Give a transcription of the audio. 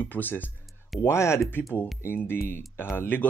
Process. Why are the people in the Lagos